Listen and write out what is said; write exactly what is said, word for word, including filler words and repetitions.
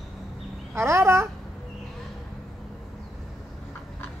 Arara.